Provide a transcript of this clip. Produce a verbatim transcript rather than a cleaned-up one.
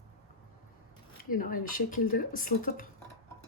Yine aynı şekilde ıslatıp.